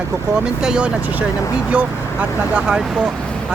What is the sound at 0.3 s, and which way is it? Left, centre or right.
Speech, centre.